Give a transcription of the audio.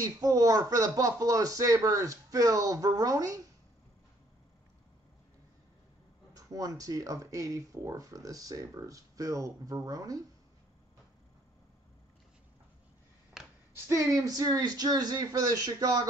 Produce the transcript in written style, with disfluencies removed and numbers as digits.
84 for the Buffalo Sabres, Phil Varone. 20 of 84 for the Sabres, Phil Varone. Stadium Series jersey for the Chicago